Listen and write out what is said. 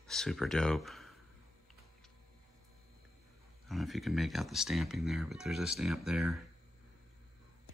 Super dope. I don't know if you can make out the stamping there, but there's a stamp there.